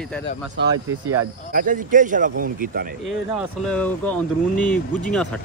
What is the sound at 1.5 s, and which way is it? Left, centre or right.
A man's voice, right.